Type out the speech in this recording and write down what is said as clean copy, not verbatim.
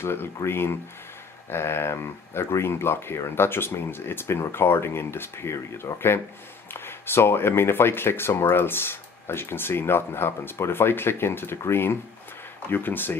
A little green, a green block here, and that just means it's been recording in this period, okay? So, I mean, if I click somewhere else, as you can see, nothing happens. But if I click into the green, you can see.